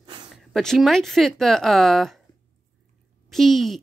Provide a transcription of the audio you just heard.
But she might fit the pea.